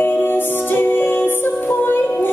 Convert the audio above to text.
Disappointment.